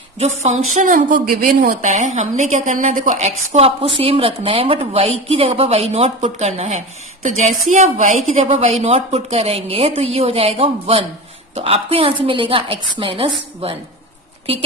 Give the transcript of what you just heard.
जो फंक्शन हमको गिवन होता है, हमने क्या करना है, देखो x को आपको सेम रखना है बट y की जगह पर y not put करना है। तो जैसे ही आप y की जगह पर y not put करेंगे तो ये हो जाएगा 1, तो आपको यहां से मिलेगा x minus 1, ठीक।